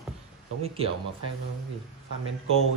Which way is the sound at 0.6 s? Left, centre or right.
Centre.